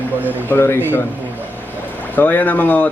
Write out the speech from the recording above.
Coloration. So ayan ang mga.